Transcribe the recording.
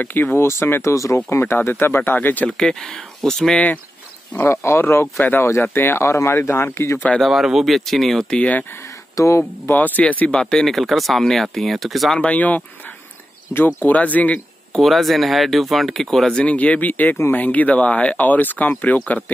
कि वो उस समय तो उस रोग को मिटा देता है, बट आगे चल के उसमें और रोग पैदा हो जाते हैं और हमारी धान की जो पैदावार है वो भी अच्छी नहीं होती है। तो बहुत सी ऐसी बातें निकलकर सामने आती हैं। तो किसान भाइयों, जो कोराजेन है, ड्यूपॉन्ट की कोराजेन, ये भी एक महंगी दवा है और इसका हम प्रयोग करते